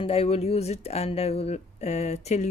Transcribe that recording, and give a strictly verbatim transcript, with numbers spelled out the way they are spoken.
And I will use it and I will uh, tell you.